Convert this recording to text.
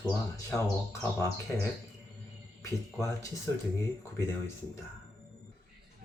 와 샤워, 카바, 캡, 빗과 칫솔 등이 구비되어 있습니다.